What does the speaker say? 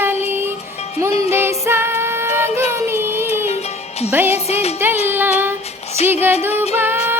ಮುಂದೆ ಸಾಗು ನೀ, ಬಯಸಿದ್ದೆಲ್ಲ ಸಿಗದು ಬಾ.